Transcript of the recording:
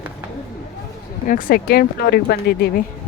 ಇವಾಗ ಸೆಕೆಂಡ್ ಫ್ಲೋರಿಗೆ ಬಂದಿದ್ದೀವಿ.